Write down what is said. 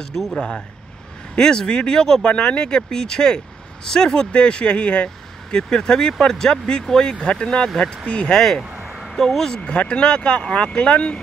डूब रहा है। इस वीडियो को बनाने के पीछे सिर्फ उद्देश्य यही है कि पृथ्वी पर जब भी कोई घटना घटती है तो उस घटना का आकलन।